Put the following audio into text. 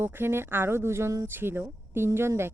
ওখানে আরও দুজন ছিল, তিনজন।